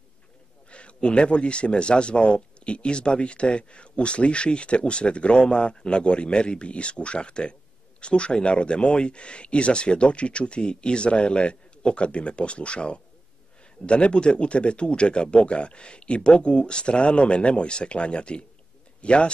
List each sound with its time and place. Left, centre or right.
0.7 s speech: left